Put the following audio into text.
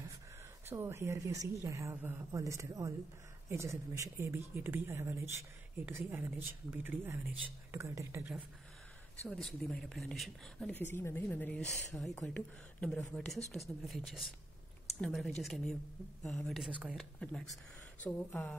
So here if you see, I have all edges information. A, B, A to B, I have an edge, A to C, I have an edge, and B to D, I have an edge. I took a directed graph. So this will be my representation. And if you see memory is equal to number of vertices plus number of edges. Number of edges can be vertices square at max. So